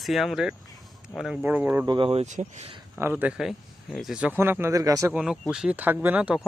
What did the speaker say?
সিয়াম red, অনেক বড় বড় ডোগা হয়েছে। আরও দেখাই, এই যে যখন আপনাদের গাছে কোনো কুশি থাকবে না তখন।